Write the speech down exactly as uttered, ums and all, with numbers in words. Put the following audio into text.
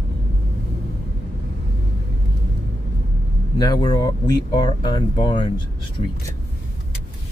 Now we're we are on Barnes Street.